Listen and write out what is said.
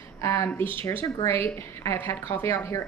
These chairs are great. I have had coffee out here.